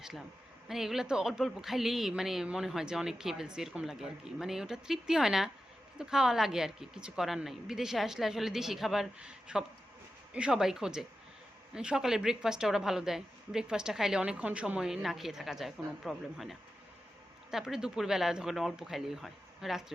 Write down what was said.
আসলাম। মানে এগুলো তো অল্প অল্প খাইলেই মানে মনে হয় যে অনেক খেয়ে ফেলছি, এরকম লাগে আর কি। মানে ওটা তৃপ্তি হয় না, কিন্তু খাওয়া লাগে আর কি, কিছু করার নাই। বিদেশে আসলে আসলে দেশি খাবার সবাই খোঁজে। সকালে ব্রেকফাস্টটা ওরা ভালো দেয়, ব্রেকফাস্টটা খাইলে অনেকক্ষণ সময় না খেয়ে থাকা যায়, কোনো প্রবলেম হয় না। তারপরে দুপুরবেলা ধরেন অল্প খাইলেই হয়, রাত্রে।